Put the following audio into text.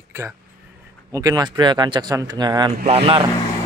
3. Mungkin Mas Bre akan cek sound dengan planar.